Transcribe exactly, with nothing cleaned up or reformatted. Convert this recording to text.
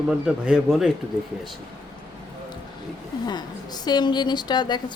মালটা ভাইয়া বলে একটু দেখে আসি। হ্যাঁ, সেম জিনিসটা দেখা।